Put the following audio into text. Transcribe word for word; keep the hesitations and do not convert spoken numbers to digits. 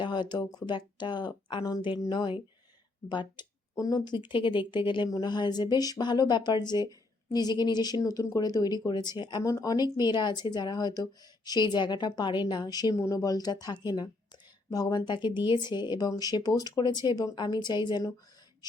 হয়তো খুব একটা আনন্দের নয়, বাট অন্য দিক থেকে দেখতে গেলে মনে হয় যে বেশ ভালো ব্যাপার যে নিজেকে নিজে সে নতুন করে তৈরি করেছে। এমন অনেক মেয়েরা আছে যারা হয়তো সেই জায়গাটা পারে না, সেই মনোবলটা থাকে না। ভগবান তাকে দিয়েছে এবং সে পোস্ট করেছে এবং আমি চাই যেন।